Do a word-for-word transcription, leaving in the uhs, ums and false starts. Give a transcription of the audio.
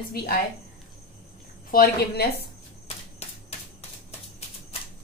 S B I forgiveness.